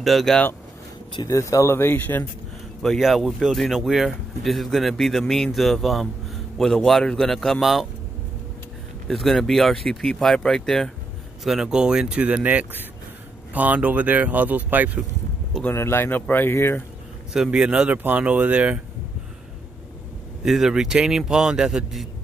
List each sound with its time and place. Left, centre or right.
0.0 s speech: centre
1.2 s speech: left
2.8 s speech: centre
9.0 s speech: centre
11.4 s a man's voice: centre; by 14.9 s right
15.7 s speech: left
17.3 s a man's voice: centre
20.4 s a man's voice: centre